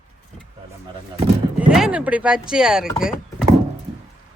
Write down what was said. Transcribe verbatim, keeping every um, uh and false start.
பல மரங்கள். ஏன் இப்படி பச்சையா இருக்கு?